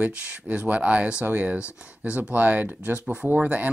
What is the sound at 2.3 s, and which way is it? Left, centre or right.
Speech, right.